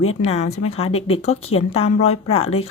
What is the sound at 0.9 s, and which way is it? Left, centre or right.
Speech, left.